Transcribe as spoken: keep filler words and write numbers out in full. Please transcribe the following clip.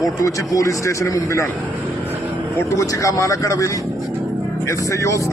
Fort Kochi police സ്റ്റേഷന് മുമ്പിലാണ്. Fort Kochi കമാനക്കടവിൽ S I O.